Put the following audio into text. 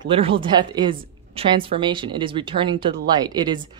Literal death is transformation. It is returning to the light. It is